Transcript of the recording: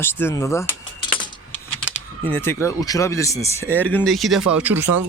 Açtığında da yine tekrar uçurabilirsiniz. Eğer günde iki defa uçurursanız.